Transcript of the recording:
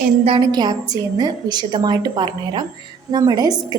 എന്താണ് ക്യാപ്ചയെന്ന് വിശദമായിട്ട് പറഞ്ഞുതരാം. നമ്മുടെ